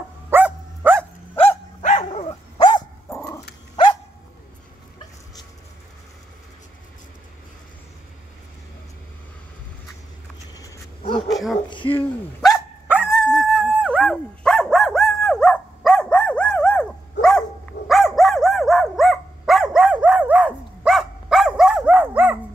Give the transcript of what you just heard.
Look how cute. Look how cute.